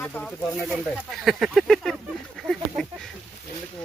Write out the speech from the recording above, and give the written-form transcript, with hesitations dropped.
വിളിച്ച് പറഞ്ഞിട്ടുണ്ടേ.